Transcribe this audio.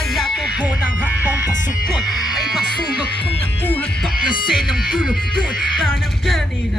Kaya tubo ng hakbang pasukot ay masunog mga ulot baklasin ng dulo. Good na ng ganila.